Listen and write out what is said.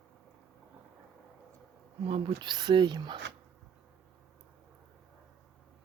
Мабуть, все їм.